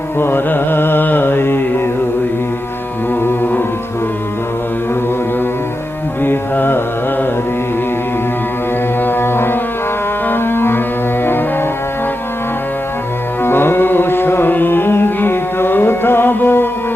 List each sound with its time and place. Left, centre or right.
0.2 s music: left
3.2 s carnatic music: left
6.2 s mantra: left
9.0 s music: left
13.4 s carnatic music: left